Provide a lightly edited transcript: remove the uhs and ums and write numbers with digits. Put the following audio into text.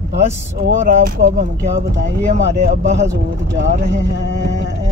बस और आपको अब हम क्या बताएं, ये हमारे अब्बा हजूर जा रहे हैं।